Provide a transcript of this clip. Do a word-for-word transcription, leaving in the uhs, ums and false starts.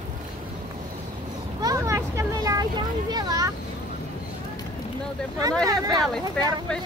Bom, eu acho que é melhor já revelar. Não, depois nós revela. Espera.